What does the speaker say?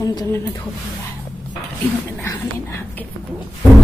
तो मैंने धो लिया है, अभी मैं नहाने नहा के।